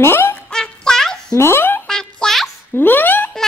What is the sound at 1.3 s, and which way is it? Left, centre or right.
Speech, left.